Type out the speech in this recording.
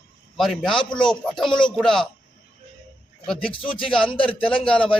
మరి మ్యాప్లో పటంలో కూడా ఒక దిక్సూచిగా అందరి తెలంగాణ వైపు.